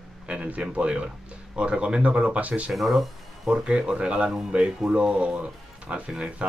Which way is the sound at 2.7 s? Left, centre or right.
Centre.